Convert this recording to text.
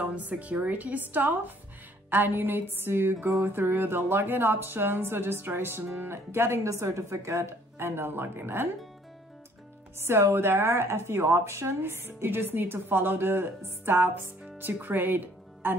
Own security stuff, and you need to go through the login options, registration, getting the certificate, and then logging in. So there are a few options. You just need to follow the steps to create an